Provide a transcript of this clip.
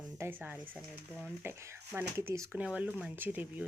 ఉంటాయి. శారీస్ అనేవి బాగుంటాయి. మనకి తీసుకునే వాళ్ళు మంచి రివ్యూ.